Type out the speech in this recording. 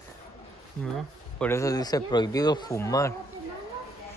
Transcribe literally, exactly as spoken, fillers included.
No, por eso dice prohibido fumar.